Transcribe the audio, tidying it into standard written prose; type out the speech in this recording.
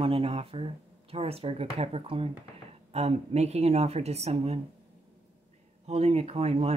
An offer. Taurus, Virgo, Capricorn. Making an offer to someone. Holding a coin.